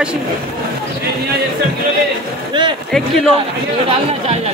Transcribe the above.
कशी? 1 किलो.